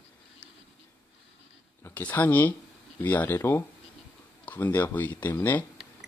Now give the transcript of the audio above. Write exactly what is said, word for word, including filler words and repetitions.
이렇게 상이 위아래로 구분되어 보이기 때문에.